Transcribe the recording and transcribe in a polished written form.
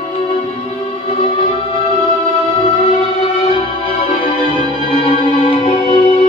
(no speech)